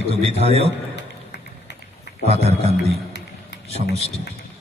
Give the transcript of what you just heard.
বিধায়ক পাথারকান্দি সমষ্টি।